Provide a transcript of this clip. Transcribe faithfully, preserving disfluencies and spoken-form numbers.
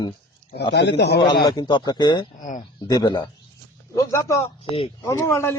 আপনি কিন্তু তাহলে তো হবে না। আল্লাহ কিন্তু আপনাকে হ্যাঁ, দেবে না। লোক যা তো। ঠিক। আমার মোবাইলটা।